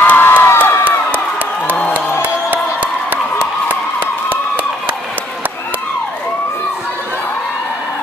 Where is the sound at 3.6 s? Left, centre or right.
Right.